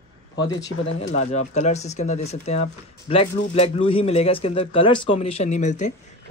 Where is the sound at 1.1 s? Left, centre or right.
Left.